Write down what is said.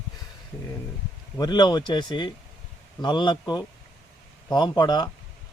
వరిలో వచ్చేసి నల్లనక్కు, పాంపడ,